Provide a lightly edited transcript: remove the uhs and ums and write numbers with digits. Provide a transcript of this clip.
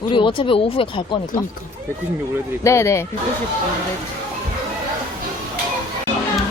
우리 어차피 오후에 갈 거니까. 그니까. 196으로 해드릴까요? 네네. 196.